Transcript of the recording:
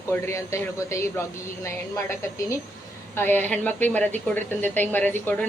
ಕೊಡ್ರಿ ಅಂತ ಹೇಳ್ಕೊತ ಈ ಬ್ಲಾಗಿಗೆ ಈಗ ನಾ ಎಂಡ್ ಮಾಡಕತ್ತೀನಿ. ಹೆಣ್ಮಕ್ಳಿಗೆ ಮರ್ಯಾದೆ ಕೊಡ್ರಿ, ತಂದೆ ತಾಯಿಗೆ ಮರ್ಯಾದೆ ಕೊಡ್ರಿ.